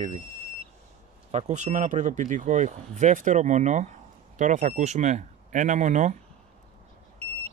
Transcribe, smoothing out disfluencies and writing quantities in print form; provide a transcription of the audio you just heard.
Θα ακούσουμε ένα προειδοποιητικό ήχο. Δεύτερο μονό. Τώρα θα ακούσουμε ένα μονό.